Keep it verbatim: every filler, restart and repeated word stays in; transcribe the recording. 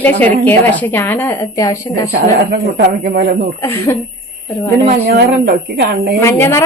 ശരിക്കേ, പക്ഷെ ഞാൻ അത്യാവശ്യം കഷ്ണം സാധാരണ കൂട്ടാൻ വെക്കും പോലെ നുറുക്കി. ഇതിന് മഞ്ഞ നിറം ഉണ്ടോ? എനിക്ക് കാണണേ. മഞ്ഞ നിറം.